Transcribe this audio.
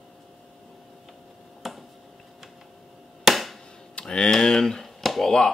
And voila.